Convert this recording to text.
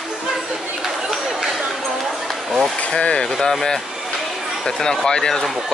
오케이. 그 다음에 베트남 과일이나 좀 볼까?